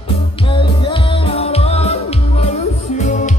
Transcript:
Me llenaron de ilusión.